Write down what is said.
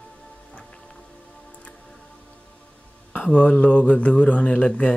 अब लोग दूर होने लग गए।